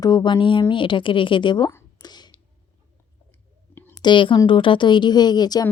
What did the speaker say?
Do বানিয়ে আমি এটাকে রেখে দেব। তো এখন ডোটা তৈরি হয়ে গেছে। আমি।